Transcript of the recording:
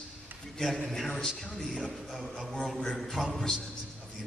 You get in Harris County a world where 12% of the